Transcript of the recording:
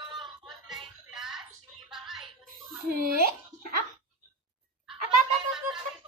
Up. Up, up, up, up, up.